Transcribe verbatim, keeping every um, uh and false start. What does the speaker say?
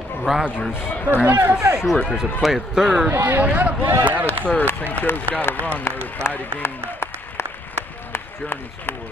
Rogers grounds to short. There's a play at third. He's out at third. Saint Joe's got a run there to tie the game. As Journey scores.